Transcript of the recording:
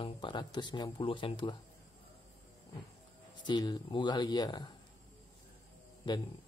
490 macam tu lah. Still murah lagi lah. Dan